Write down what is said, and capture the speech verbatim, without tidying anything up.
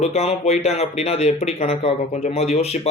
கொடுக்காம போயிட்டாங்க அப்படின்னா அது எப்படி கணக்காகும்? கொஞ்சமாவது யோசிச்சு.